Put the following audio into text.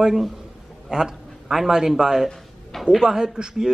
Er hat einmal den Ball oberhalb gespielt.